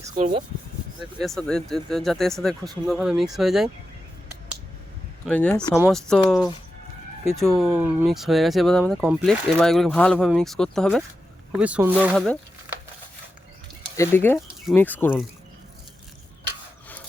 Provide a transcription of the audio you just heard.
করবো এর সাথে, যাতে এর সাথে খুব সুন্দরভাবে মিক্স হয়ে যায়। ওই যে সমস্ত কিছু মিক্স হয়ে গেছে, এবার আমাদের কমপ্লিট। এবার এগুলোকে ভালোভাবে মিক্স করতে হবে, খুবই সুন্দরভাবে এটিকে মিক্স করুন।